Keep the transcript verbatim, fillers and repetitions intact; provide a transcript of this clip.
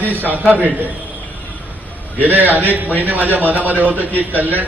शाखा भेट आहे. गेले अनेक महिने माझ्या मनामध्ये होतं की कल्याण.